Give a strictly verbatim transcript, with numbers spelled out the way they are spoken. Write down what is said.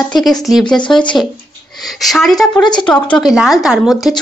থেকে স্লিভলেস হয়েছে। শাড়িটা পরেছে টকটকে লাল, তার মধ্যে।